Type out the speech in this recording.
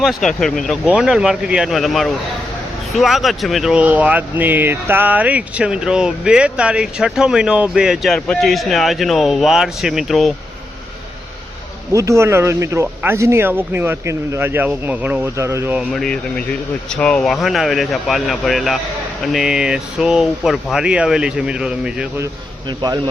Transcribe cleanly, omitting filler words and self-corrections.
નમસ્કાર ખેડૂત મિત્રો, ગોંડલ માર્કેટ યાર્ડમાં તમારું સ્વાગત છે. મિત્રો, આજની તારીખ છે મિત્રો 2 તારીખ, છઠ્ઠો મહિનો 2025ને આજનો વાર છે મિત્રો બુધવારના રોજ. મિત્રો, આજની આવકની વાત કરીએ મિત્રો, આજે આવકમાં ઘણો વધારો જોવા મળી છે. તમે જોઈ શકો, છ વાહન આવેલા છે પાલના ભરેલા અને 100 ઉપર ભારી આવેલી છે. મિત્રો, તમે જોઈ શકો છો અને પાલમાં.